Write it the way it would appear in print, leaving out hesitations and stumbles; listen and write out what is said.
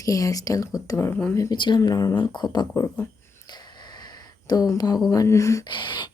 Hairstyle করতে পারবো। আমি ভেবেছিলাম নর্মাল খোপা করব। তো ভগবান।